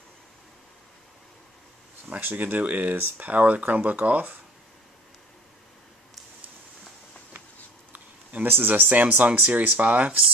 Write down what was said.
So I'm actually going to do is power the Chromebook off. And this is a Samsung Series 5.